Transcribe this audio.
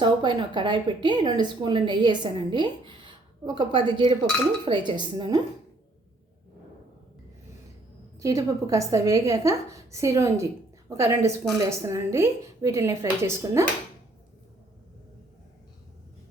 Stove పైన ఒక కడాయి పెట్టి 2 స్పూన్లు నెయ్యి వేసానండి. ఒక 10 జీడిపప్పులు ఫ్రై చేస్తున్నాను. జీడిపప్పు కాస్త వేగాక సిరోంజి ఒక 2 స్పూన్లు వేస్తున్నానండి. వీటిని ఫ్రై చేసుకుందాం.